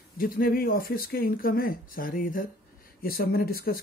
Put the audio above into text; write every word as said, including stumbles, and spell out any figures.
जितने भी ऑफिस के इनकम है सारे इधर, ये सब मैंने डिस्कस।